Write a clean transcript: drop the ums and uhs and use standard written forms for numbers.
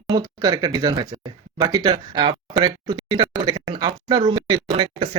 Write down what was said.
চমৎকার একটা ডিজাইন হয়েছে। বাকিটা আপনারা একটু চিন্তা করে দেখেন, আপনার রুমে এই ধরনের একটা।